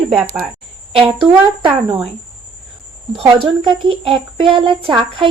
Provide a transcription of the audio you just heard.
ব্যাপার, এত আর তা নয়। ভজন কাকি এক পেয়ালা চা।